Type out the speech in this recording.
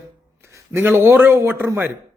നിങ്ങൾ ഓരോ വോട്ടർമാരും.